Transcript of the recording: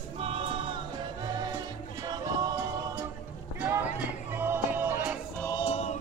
Madre del Creador, que a mi corazón.